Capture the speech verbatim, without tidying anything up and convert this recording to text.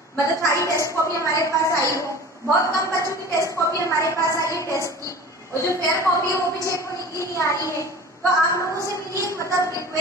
मतलब सारी test copy हमारे पास आई हो। बहुत कम बच्चों की टेस्ट कॉपी हमारे पास आई है टेस्ट की, और जो फेयर कॉपी है वो भी चेक होने के लिए नहीं आ रही है। तो आप लोगों से मेरी एक मतलब रिक्वेस्ट।